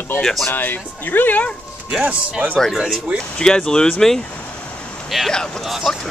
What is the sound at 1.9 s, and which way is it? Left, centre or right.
Speech, right.